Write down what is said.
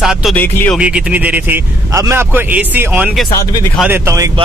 साथ तो देख ली होगी कितनी देरी थी। अब मैं आपको एसी ऑन के साथ भी दिखा देता हूँ एक बार।